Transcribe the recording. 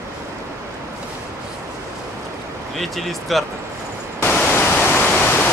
Третий лист карты.